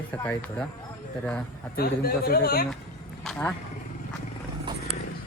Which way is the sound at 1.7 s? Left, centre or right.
Left.